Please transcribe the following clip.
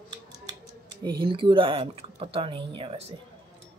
ये हिल क्यों रहा है मुझको पता नहीं है वैसे।